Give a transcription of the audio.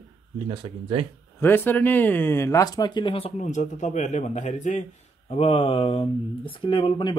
लिन सकिन्छ है। र यसरी नै लास्टमा के लेख्न सक्नुहुन्छ त तपाईँहरूले भन्दाखेरि चाहिँ अब स्केलेबल पनि।